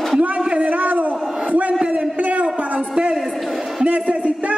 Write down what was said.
No han generado fuente de empleo para ustedes. Necesitamos.